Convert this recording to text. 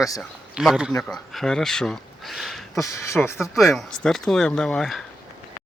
Карася на крупняка. Хорошо. То що, стартуємо? Стартуем давай.